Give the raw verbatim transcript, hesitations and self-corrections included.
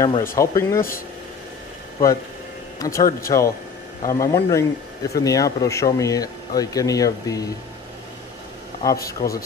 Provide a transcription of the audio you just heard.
Camera is helping this, but it's hard to tell. Um, I'm wondering if in the app it'll show me like any of the obstacles.